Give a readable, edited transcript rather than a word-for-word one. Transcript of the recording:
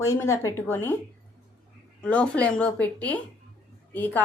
పొయ్యి మీద పెట్టుకొని లో ఫ్లేమ్లో పెట్టి ఇది.